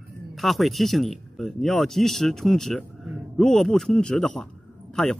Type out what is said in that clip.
它会提醒你，你要及时充值。如果不充值的话，它也。